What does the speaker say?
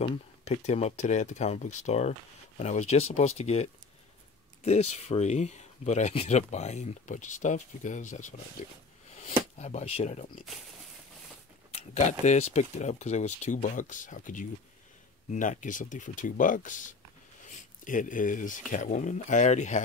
Picked him up today at the comic book store when I was just supposed to get this free, but I ended up buying a bunch of stuff because that's what I do. I buy shit I don't need. Got this, picked it up because it was $2. How could you not get something for $2? It is Catwoman. I already have.